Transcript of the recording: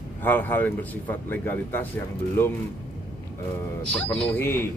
Hal-hal yang bersifat legalitas yang belum terpenuhi.